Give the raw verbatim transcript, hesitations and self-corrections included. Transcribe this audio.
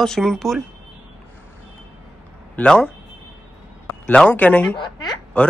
Swimming pool लाऊं? लाऊं क्या नहीं? और।